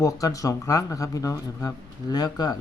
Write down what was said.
วกกัน 2 ครั้งนะครับพี่น้องเห็นไหมครับ แล้วก็